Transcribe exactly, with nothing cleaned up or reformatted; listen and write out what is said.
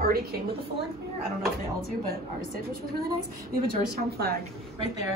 Already came with a full-length mirror. I don't know if they all do, but ours did, which was really nice. We have a Georgetown flag right there.